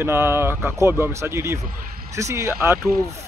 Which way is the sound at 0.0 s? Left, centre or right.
Right.